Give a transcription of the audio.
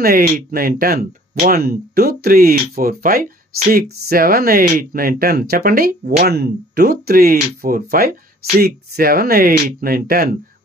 8 9 10. 1 2 3 4 5 6 7 8 9 10. చెప్పండి. 1 2 3 4 5 6 7 8 9 10.